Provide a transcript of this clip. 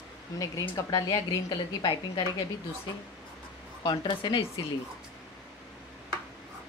हमने ग्रीन कपड़ा लिया, ग्रीन कलर की पाइपिंग करेंगे अभी, दूसरे कॉन्ट्रास्ट है ना इसीलिए।